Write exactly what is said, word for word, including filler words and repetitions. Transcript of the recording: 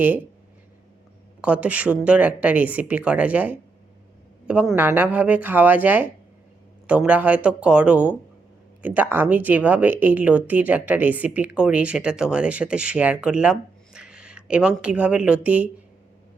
কত সুন্দর একটা রেসিপি করা যায় এবং নানাভাবে খাওয়া যায়। তোমরা হয়তো করো, কিন্তু আমি যেভাবে এই লতির একটা রেসিপি করি সেটা তোমাদের সাথে শেয়ার করলাম এবং কিভাবে লতি।